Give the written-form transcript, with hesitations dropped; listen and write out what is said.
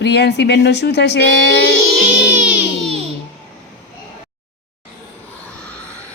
પ્રિયાંશીબેનનું શું થશે?